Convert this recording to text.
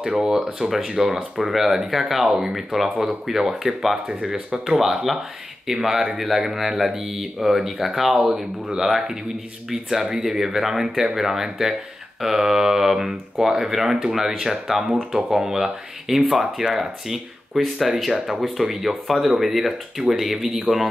Sopra ci do una spolverata di cacao, vi metto la foto qui da qualche parte se riesco a trovarla, e magari della granella di cacao, del burro d'arachidi, quindi sbizzarritevi, è veramente veramente è veramente una ricetta molto comoda. E infatti ragazzi, questa ricetta, questo video, fatelo vedere a tutti quelli che vi dicono.